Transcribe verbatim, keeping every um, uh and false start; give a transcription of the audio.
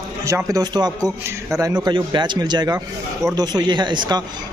यहाँ पे दोस्तों आपको राइनो का जो बैच मिल जाएगा। और दोस्तों ये है इसका।